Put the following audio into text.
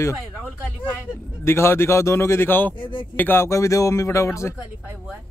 राहुल का लिफाफा। दिखाओ दिखाओ, दोनों के दिखाओ। एक आपका भी दो मम्मी फटाफट से। राहुल का लिफाफा हुआ है।